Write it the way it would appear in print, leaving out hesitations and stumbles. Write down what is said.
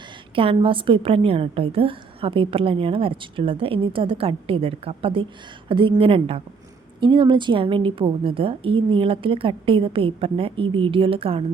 Canvas paper തന്നെയാണ് കേട്ടോ ഇത്. ആ പേപ്പറിൽ തന്നെയാണ് വരച്ചിട്ടുള്ളത്. എന്നിട്ട് അത് കട്ട് ചെയ്തെടുക്കുക. അപ്പോൾ അത് ഇങ്ങനെ ഉണ്ടാകും. ഇനി നമ്മൾ ചെയ്യാൻ വേണ്ടി പോകുന്നത് ഈ നീളത്തിൽ കട്ട് ചെയ്ത പേപ്പറിനെ ഈ വീഡിയോയിൽ കാണുന്ന